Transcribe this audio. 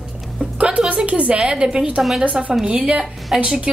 Quanto você quiser, depende do tamanho da sua família. A gente aqui